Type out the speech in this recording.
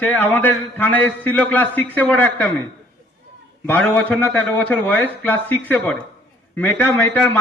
আমাদের থানায় এসেছিল ক্লাস 6-এ পড়ে একটা মেয়ে, 12 বছর না 13 বছর বয়স, ক্লাস 6-এ পড়ে। মেয়েটার।